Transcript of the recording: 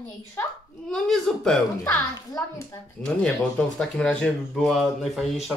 No nie zupełnie. No tak, dla mnie tak. No nie, bo to w takim razie by była najfajniejsza.